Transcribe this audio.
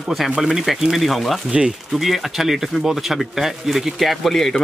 आपको सैंपल में नहीं, पैकिंग में दिखाऊंगा जी, क्योंकि ये अच्छा लेटेस्ट में बहुत अच्छा बिकता है। ये देखिए कैप वाली आइटम।